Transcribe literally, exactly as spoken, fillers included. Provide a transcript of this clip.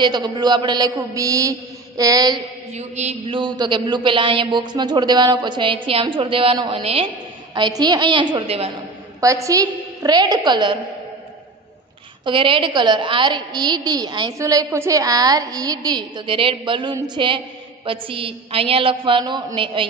તો કે બ્લુ આપણે લખ્યું B L U E blue. તો કે બ્લુ પહેલાં અહીંયા બોક્સમાં જોડ દેવાનો, પછી અહીંથી આમ જોડ દેવાનો અને અહીંથી અહીંયા જોડ દેવાનો. પછી રેડ કલર, તો કે red colour R E D. અહીં શું લખ્યું છે? R E D. તો કે રેડ બલૂન છે. પછી અહીંયા લખવાનું ને.